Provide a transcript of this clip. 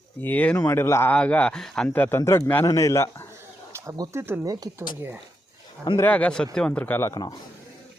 ಏನು ಮಾಡಿರಲ್ಲ ಆಗ, ಅಂಥ ತಂತ್ರಜ್ಞಾನನೇ ಇಲ್ಲ. ಅದು ಗೊತ್ತಿತ್ತು, ನೇಕಿತ್ತು ಅವ್ರಿಗೆ. ಅಂದರೆ ಆಗ ಸತ್ಯವಂತರ ಕಾಲ ಕಣೋ.